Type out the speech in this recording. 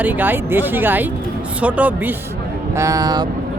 গাই, দেশি গাই, ছোট 20।